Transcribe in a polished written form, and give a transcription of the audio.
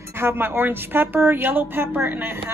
I have my orange pepper, yellow pepper, and I